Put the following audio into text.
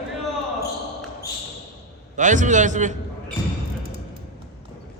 Nice 비, nice 비.